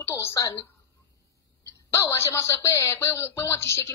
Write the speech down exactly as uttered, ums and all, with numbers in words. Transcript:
Tó ń sá ni. Báwo wá ṣe máa sọ pé ẹ pé pé wọ́n ti ṣe.